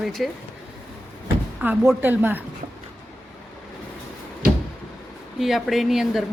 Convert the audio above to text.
છે આ બોટલમાં, એ આપણે એની અંદર.